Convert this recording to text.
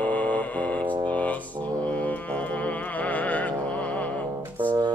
The silence.